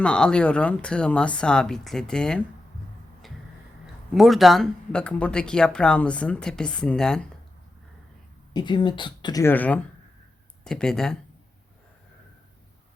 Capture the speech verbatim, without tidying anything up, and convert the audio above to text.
Alıyorum, tığıma sabitledim. Buradan bakın, buradaki yaprağımızın tepesinden ipimi tutturuyorum tepeden.